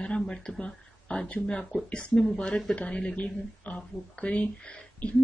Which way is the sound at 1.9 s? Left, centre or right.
Left.